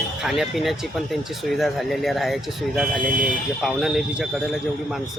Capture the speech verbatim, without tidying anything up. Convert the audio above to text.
खाण्यापिण्याची पण त्यांची सुविधा झालेली आहे, राहायची सुविधा झालेली आहे. जे पवना नदीच्या कडेला जेवढी माणसं.